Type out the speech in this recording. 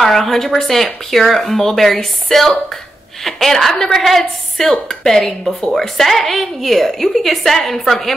Are 100% pure mulberry silk. And I've never had silk bedding before. Satin, yeah, you can get satin from